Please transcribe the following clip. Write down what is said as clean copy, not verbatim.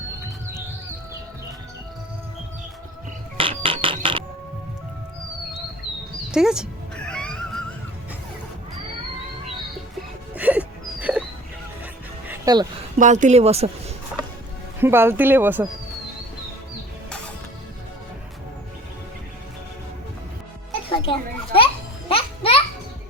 ঠিক আছে, চলো বালতিলে বসো, বালতিলে বসো।